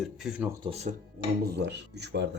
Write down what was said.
Püf noktası unumuz var. 3 bardak.